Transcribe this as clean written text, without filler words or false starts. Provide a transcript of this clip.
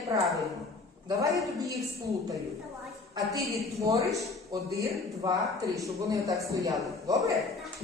Правильно. Давай я тобі їх сплутаю. Давай. А ти відтвориш 1, 2, 3, щоб вони отак стояли. Добре?